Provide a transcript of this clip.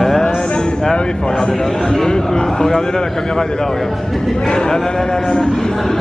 Allez. Ah oui, faut regarder là. Faut regarder là, la caméra elle est là, regarde. Là, là, là, là, là, là.